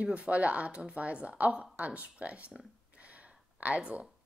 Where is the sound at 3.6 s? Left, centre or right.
Right.